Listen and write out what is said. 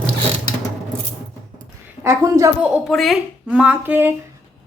এখন যাব ওপরে মাকে।